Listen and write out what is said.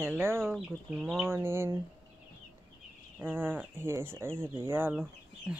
Hello, good morning. Here is Isatou Jallow.